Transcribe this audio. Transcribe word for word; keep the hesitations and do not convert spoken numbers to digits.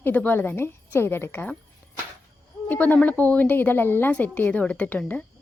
ഇതുപോലെ തന്നെ ചെയ്തെടുക്കാം. ഇപ്പോൾ നമ്മൾ പൂവിന്റെ ഇതളെല്ലാം സെറ്റ് ചെയ്ത് കൊടുത്തിട്ടുണ്ട്.